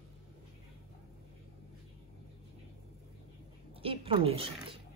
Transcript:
I promiješati.